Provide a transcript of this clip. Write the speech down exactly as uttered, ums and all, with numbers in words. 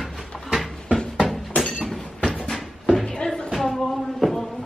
Ik is het gewoon warm.